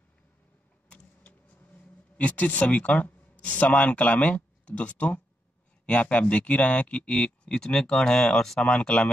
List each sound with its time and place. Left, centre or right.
1.2 s vehicle: left
2.1 s speech: left